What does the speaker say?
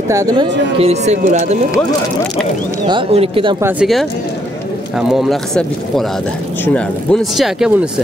Bitadimi? Kelishsak bo'ladimi? Ha, 12 dan pastiga? Ha, muomala qilsa bitib qoladi. Tushunarli. Bunisichi aka, bunisi?